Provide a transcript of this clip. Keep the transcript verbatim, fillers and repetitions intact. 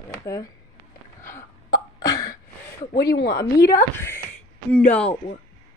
Okay. Uh, what do you want, a meetup? No.